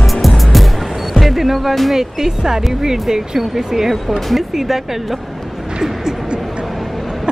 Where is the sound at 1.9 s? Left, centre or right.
Centre.